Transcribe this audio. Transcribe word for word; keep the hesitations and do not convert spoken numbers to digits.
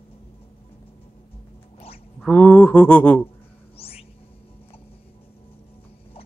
Ooh.